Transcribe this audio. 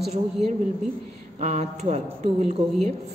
Row here will be 12. 2 will go here.